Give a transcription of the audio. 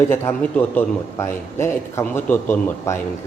จะทำให้ตัวตนหมดไป และไอ้คำว่าตัวตนหมดไปมันคือ